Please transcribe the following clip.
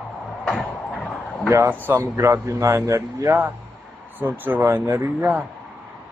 Ja sam gradina energija, sunčeva energija.